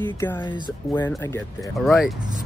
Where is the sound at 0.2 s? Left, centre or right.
Centre.